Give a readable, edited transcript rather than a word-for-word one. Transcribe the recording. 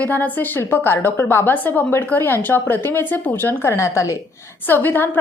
संविधानाचे शिल्पकार डॉक्टर बाबासाहेब आंबेडकर यांच्या प्रतिमेचे पूजन करण्यात आले. संविधान.